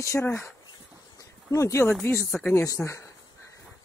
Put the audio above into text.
Вечера. Ну, дело движется, конечно.